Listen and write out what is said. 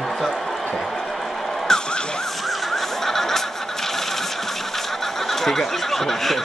Okay. He got.